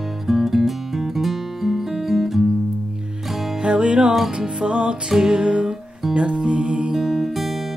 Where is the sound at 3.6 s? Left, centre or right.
Right.